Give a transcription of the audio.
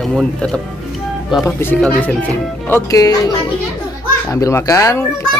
Namun tetap physical distancing. Oke, ambil makan, kita.